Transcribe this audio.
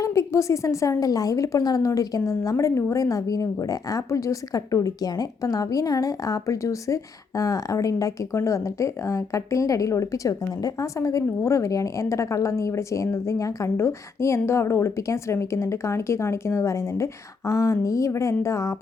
Big boss season 7-ന്റെ ലൈവിൽ ഇപ്പോൾ നടന്നുകൊണ്ടിരിക്കുന്നത് നമ്മുടെ നൂറയും നവീനും കൂടെ ആപ്പിൾ ജ്യൂസ് കട്ടുകുടിക്കുകയാണ്. അപ്പോൾ നവീനാണ് ആപ്പിൾ ജ്യൂസ് അവിടെ ഉണ്ടാക്കിക്കൊണ്ട് വന്നിട്ട് കട്ടിലിന്റെ അടിയിൽ ഒളിപ്പിച്ച് വെക്കുന്നുണ്ട്. ആ സമയത്ത് നൂറ് വരികയാണ്. എന്താടാ കള്ള നീ ഇവിടെ ചെയ്യുന്നത്, ഞാൻ കണ്ടു, നീ എന്തോ അവിടെ ഒളിപ്പിക്കാൻ ശ്രമിക്കുന്നുണ്ട്, കാണിക്കുന്നത് പറയുന്നുണ്ട്. ആ നീ ഇവിടെ എന്താ